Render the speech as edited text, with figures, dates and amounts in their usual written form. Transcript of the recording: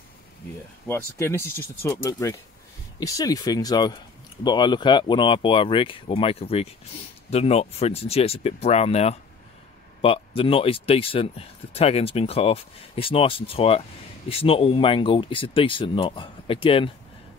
Yeah. Right, so again, this is just a two-up loop rig. It's silly things though that I look at when I buy a rig or make a rig. The knot, for instance, yeah, it's a bit brown now, but the knot is decent. The tag end's been cut off. It's nice and tight. It's not all mangled. It's a decent knot. Again,